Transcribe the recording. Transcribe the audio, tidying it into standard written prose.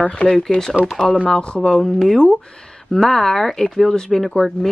Erg leuk is. Ook allemaal gewoon nieuw. Maar ik wil dus binnenkort